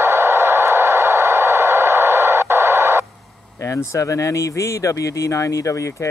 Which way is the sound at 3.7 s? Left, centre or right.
Left.